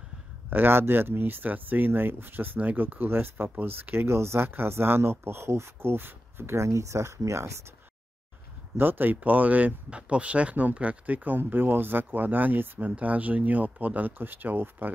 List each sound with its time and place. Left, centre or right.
0.5 s speech: right
8.7 s speech: right